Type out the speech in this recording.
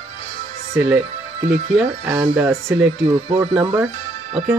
Select, click here and select your port number. Okay,